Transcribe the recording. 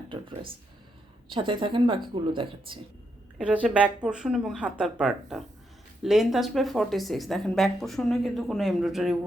একটা ড্রেস। সাথে থাকেন, বাকিগুলো দেখাচ্ছি। এটা হচ্ছে ব্যাক পোর্শন এবং হাতার পার্টটা। লেন্থ আসবে 46। দেখেন, ব্যাক পোর্শনে কিন্তু কোনো এমব্রয়ডারি।